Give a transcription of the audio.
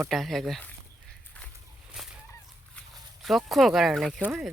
મોટા છે ગયા. ચોખ્ખું કરાવી નાખ્યું.